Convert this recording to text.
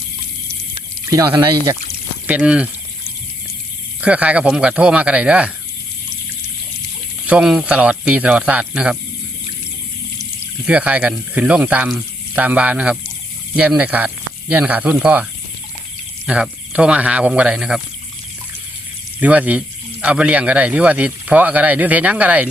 พี่น้องท่านใดอยากเป็น เครือข่ายกับผมก็โทรมาก็ได้เด้อ ส่งตลอดปีตลอดชาตินะครับ เครือข่ายกันขึ้นลงตามวานะครับ แย่มได้ขาดแย่นขาดทุนพ่อ นะครับ โทรมาหาผมก็ได้นะครับ หรือว่าสิเอาไปเลี้ยงก็ได้ หรือว่าสิเพาะก็ได้ หรือเทหยังก็ได้